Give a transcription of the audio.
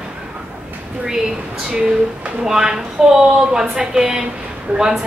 3, 2, 1, hold, 1 second, 1 second.